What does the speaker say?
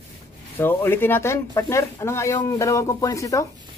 So ulitin natin, partner, ano nga yung dalawang components nito?